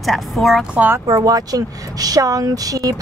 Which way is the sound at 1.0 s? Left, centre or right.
Right.